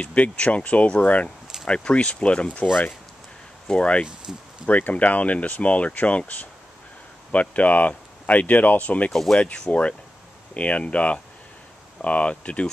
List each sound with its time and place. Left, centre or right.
0.0 s speech: left
3.6 s speech: left
7.3 s speech: left
9.1 s speech: centre
9.7 s speech: left